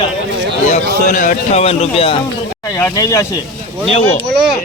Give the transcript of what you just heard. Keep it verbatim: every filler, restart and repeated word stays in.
એકસો ને અઠ્ઠાવન રૂપિયા. નેવ્યાસી, નેવું.